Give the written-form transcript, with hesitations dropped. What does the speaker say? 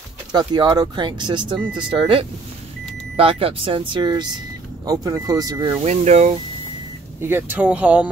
Got the auto crank system to start it. Backup sensors, open and close the rear window. You get tow haul.